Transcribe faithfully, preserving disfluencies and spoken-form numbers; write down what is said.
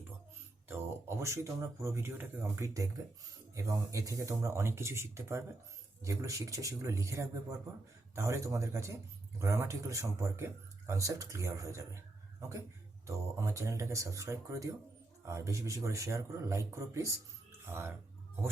তো অবশ্যই তোমরা পুরো ভিডিওটাকে কমপ্লিট দেখবে এবং এ থেকে তোমরা অনেক কিছু শিখতে পারবে। যেগুলো শিখছো সেগুলো লিখে রাখবে পরপর, তাহলে তোমাদের কাছে গ্রামাটিক্যাল সম্পর্কে কনসেপ্ট ক্লিয়ার হয়ে যাবে। ওকে, তো আমার চ্যানেলটাকে সাবস্ক্রাইব করে দিও আর বেশি বেশি করে শেয়ার করো, লাইক করো প্লিজ। আর।